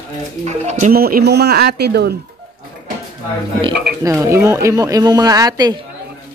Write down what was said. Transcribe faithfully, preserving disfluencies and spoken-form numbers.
Imong imong mga ate doon. No, imong imong imong mga ate.